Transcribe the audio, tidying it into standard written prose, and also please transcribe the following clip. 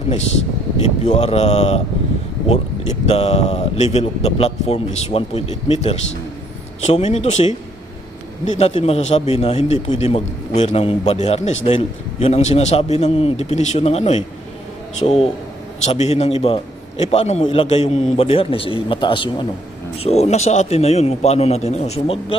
Harness if the level of the platform is 1.8 meters. So meaning to say, hindi natin masasabi na hindi pwede mag-wear ng body harness dahil yun ang sinasabi ng definition ng ano eh. So sabihin ng iba, eh paano mo ilagay yung body harness? Eh, mataas yung ano. So nasa atin na yun kung paano natin yun. So